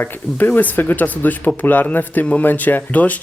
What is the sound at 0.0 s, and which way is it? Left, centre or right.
Speech, left.